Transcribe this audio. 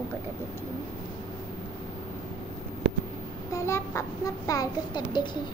ऊपर कर देती हूँ। पहले आप अपना पैर का स्टेप देख लीजिए।